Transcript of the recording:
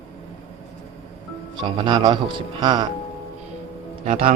2565 แนวทาง